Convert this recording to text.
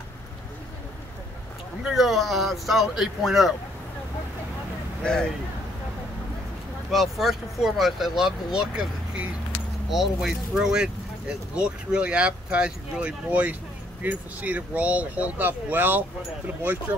I'm going to go solid 8.0. Okay. Well, first and foremost, I love the look of the cheese all the way through it. It looks really appetizing, really moist. Beautiful seeded roll, holding up well to the moisture.